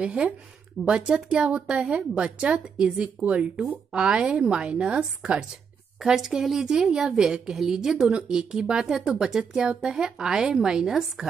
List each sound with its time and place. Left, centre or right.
0.0 s a woman's voice: right